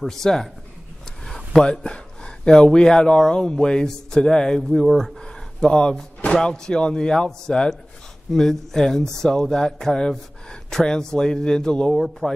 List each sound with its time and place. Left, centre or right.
0.0 s speech: centre
1.2 s a sound: centre
1.6 s speech: centre
4.8 s speech: centre
5.2 s a sound: centre
6.2 s speech: centre